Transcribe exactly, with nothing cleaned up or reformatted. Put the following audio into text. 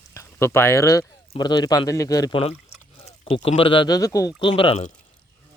ഇപ്പോൾ പയറ് ഇവിടുത്തെ ഒരു പന്തലിൽ കയറി പോകണം. കുക്കുംബർ, അതത് കുക്കുംബറാണ്.